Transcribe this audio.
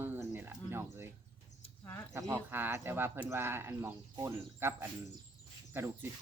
มื่นนี่ล่ะพี่น้องเอ้ย เฉพาะขา แต่ว่าเพิ่นว่าอันหม่องก้นกับอันกระดูกซี่โค